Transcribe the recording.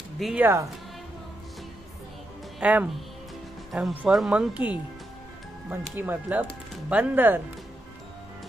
दिया। M, M for monkey, monkey मतलब बंदर।